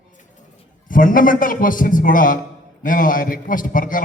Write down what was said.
Fundamental questions కూడా నేను I request Parakala.